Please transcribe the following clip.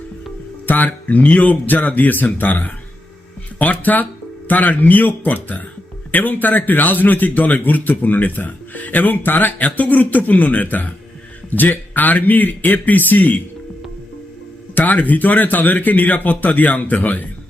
তার নিয়োগ যারা দিয়েছেন তারা, অর্থাৎ তারা নিয়োগকর্তা এবং তারা একটি রাজনৈতিক দলের গুরুত্বপূর্ণ নেতা, এবং তারা এত গুরুত্বপূর্ণ নেতা যে আর্মির এপিসি তার ভিতরে তাদেরকে নিরাপত্তা দিয়ে আনতে হয়।